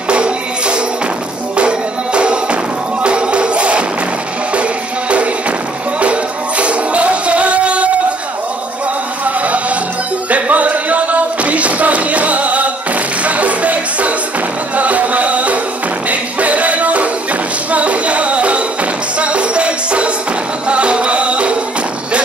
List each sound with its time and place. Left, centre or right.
0.1 s music: right
6.6 s music: right
9.2 s music: right